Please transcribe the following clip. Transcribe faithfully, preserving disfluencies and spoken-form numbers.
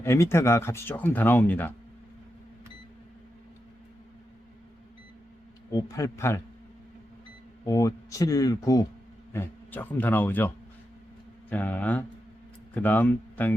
에미터가 값이 조금 더 나옵니다. 오팔팔, 오칠구, 네, 조금 더 나오죠. 자, 그 다음 단계.